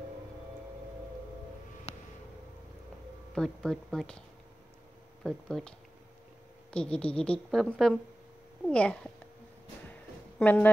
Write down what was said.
But, but, but. But, but. Digge, digge, dig, bum, bum. Ja. Men.